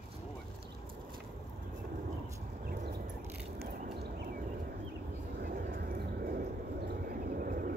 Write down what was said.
Boy.